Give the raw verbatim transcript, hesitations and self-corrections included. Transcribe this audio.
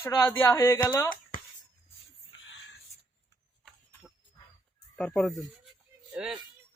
একশো টাকা দেওয়া হয়ে গেল। তারপরের দিন। এবার।